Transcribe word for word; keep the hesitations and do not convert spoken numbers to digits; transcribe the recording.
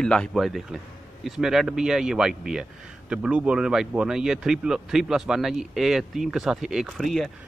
Life boy देख लें, इसमें रेड भी है, ये वाइट भी है। तो ब्लू बोल रहे हैं, वाइट बोल रहे हैं। ये three three plus one है जी, ए तीन के साथ एक फ्री है।